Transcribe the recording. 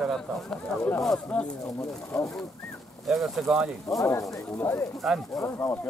Evo ga se ganjaju. Ajmo.